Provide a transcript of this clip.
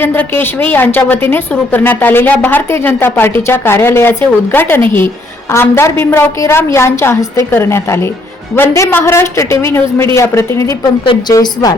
राजेंद्र केशवे यांच्या वतीने सुरू करण्यात आलेल्या भारतीय जनता पार्टीच्या कार्यालयाचे उद्घाटनही आमदार भीमराव केराम यांच्या हस्ते करण्यात आले. Vande Maharashtra TV news media प्रतिनिधी पंकज जयस्वाल.